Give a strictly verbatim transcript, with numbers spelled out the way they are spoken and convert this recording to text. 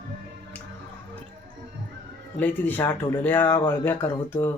लय ती दिवशी आठवलं, लय आभाळ बेकार होतं.